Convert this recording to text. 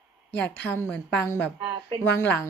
อยากทำเหมือนปังแบบ เป็น วังหลัง